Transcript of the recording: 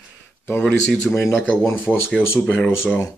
Don't really see too many NECA 1/4 scale superheroes, so.